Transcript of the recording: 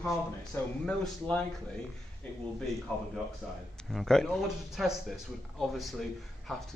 Carbonate, so most likely it will be carbon dioxide. Okay. In order to test this, we'd obviously have to